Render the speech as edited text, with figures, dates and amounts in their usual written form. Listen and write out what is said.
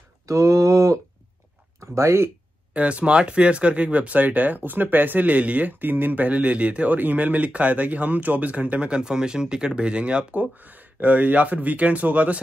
तो भाई smart fears करके एक वेबसाइट है, उसने पैसे ले लिए, 3 दिन पहले ले लिए थे, और ईमेल में लिखा आया था कि हम 24 घंटे में कंफर्मेशन टिकट भेजेंगे आपको, या फिर वीकेंड्स होगा तो।